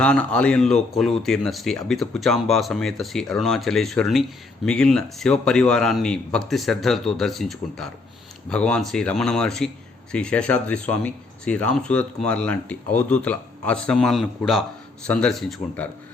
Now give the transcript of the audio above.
ప్రధాన ఆలయంలో కొలువు తీరిన శ్రీ అభిత కుచాంబా సమేత శ్రీ అరుణాచలేశ్వరుని, మిగిలిన శివ పరివారాన్ని భక్తి శ్రద్ధలతో దర్శించుకుంటారు. భగవాన్ శ్రీ రమణ మహర్షి, శ్రీ శేషాద్రి స్వామి, శ్రీ రామ్ సూరత్ కుమార్ లాంటి అవధూతల ఆశ్రమాలను కూడా సందర్శించుకుంటారు.